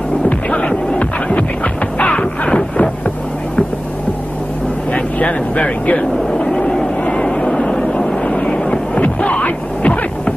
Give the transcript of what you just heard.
Yang Shen is very good.